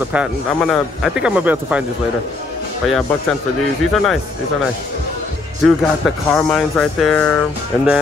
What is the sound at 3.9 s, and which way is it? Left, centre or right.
Speech, centre.